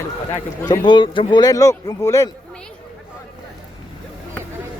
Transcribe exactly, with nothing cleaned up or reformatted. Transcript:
ลูกขอได้ชมพู ชมพูชมพูเล่นลูกชมพูเล่น